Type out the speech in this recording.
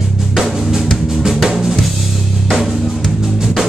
(no speech)